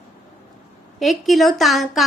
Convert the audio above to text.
1 kilo.